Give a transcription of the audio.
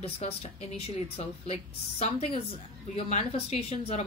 Discussed initially itself, like something is, your manifestations are.